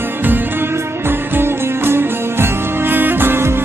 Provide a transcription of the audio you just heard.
(no speech)